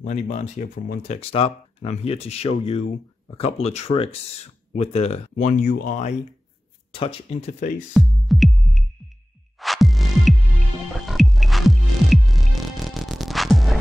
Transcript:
Lenny Bonds here from One Tech Stop, and I'm here to show you a couple of tricks with the OneUI touch interface.